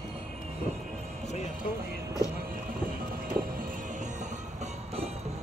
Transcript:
See, I told you.